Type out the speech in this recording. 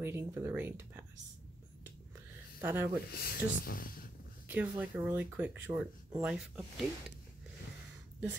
Waiting for the rain to pass. But thought I would just give like a really quick short life update. This